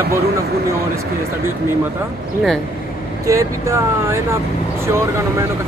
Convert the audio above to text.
Μπορούν να βγουν οι ώρες και στα δύο τμήματα. Ναι. Και έπειτα ένα πιο οργανωμένο.